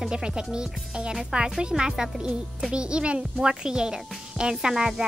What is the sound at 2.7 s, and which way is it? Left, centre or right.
A child's voice, right.